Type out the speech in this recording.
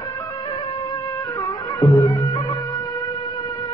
(no speech)